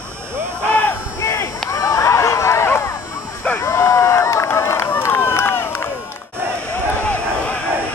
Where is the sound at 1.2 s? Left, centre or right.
Left.